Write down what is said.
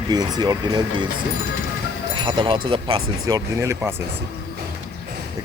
2 ইঞ্চি, original 2 ইঞ্চি। হাতাটা হচ্ছে যে 5 ইঞ্চি, অরিজিনালি 5 ইঞ্চি।